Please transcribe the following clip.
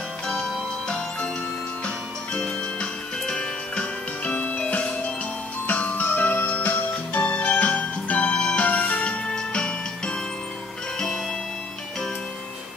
(no speech)